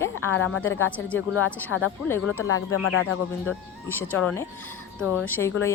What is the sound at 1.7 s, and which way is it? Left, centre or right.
Speech, left.